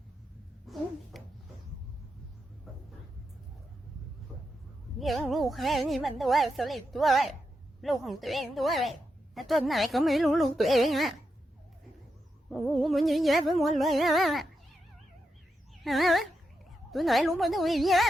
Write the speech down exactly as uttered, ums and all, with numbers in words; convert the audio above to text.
เลี้ยงลูกแค่นี้มันด้วยสลิดด้วย ลูกของตัวเองด้วยแต่ตัวไหนก็ไม่รู้ลูกตัวเองอะ โอ้โหมันเยอะแยะไปหมดเลยอะ ฮะ ตัวไหนรู้มันตัวเองเนี่ย